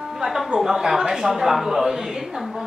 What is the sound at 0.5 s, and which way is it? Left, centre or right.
A woman's voice, centre.